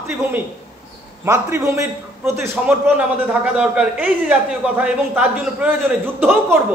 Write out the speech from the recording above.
মাতৃভূমির প্রতি সমর্পণ আমাদের থাকা দরকার, এই যে জাতীয় কথা, এবং তার জন্য প্রয়োজনে যুদ্ধও করব।